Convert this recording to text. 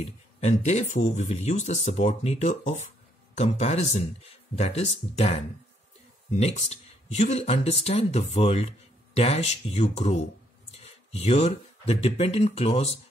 And therefore we will use the subordinator of comparison, that is than. Next, you will understand the world dash you grow. Here the dependent clause